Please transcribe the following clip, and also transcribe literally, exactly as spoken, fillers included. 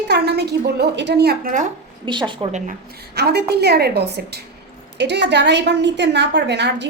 কার নামে কি বললো, এটা নিয়ে আপনারা বিশ্বাস করবেন না। আমাদের তিন লেয়ারের বল সেট, এটা যারা এবার নিতে না পারবেন আর।